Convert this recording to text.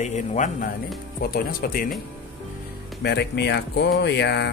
In 1. Nah, ini fotonya seperti ini. Merek Miyako yang